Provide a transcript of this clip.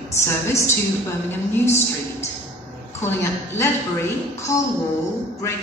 Service to Birmingham New Street. Calling at Ledbury, Colwall, Great.